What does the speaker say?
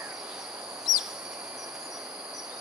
(no speech)